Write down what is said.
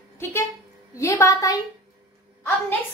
ठीक है, ये बात आई। अब नेक्स्ट।